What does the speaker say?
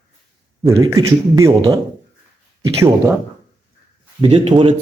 Böyle küçük bir oda, iki oda, bir de tuvalet.